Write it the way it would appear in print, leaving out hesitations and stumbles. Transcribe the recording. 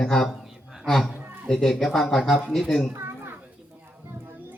นะครับอ่ะเด็กๆเดี๋ยวฟังก่อนครับนิดนึง